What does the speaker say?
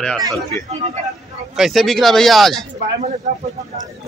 850 रुपये। कैसे बिक रहा है भैया आज?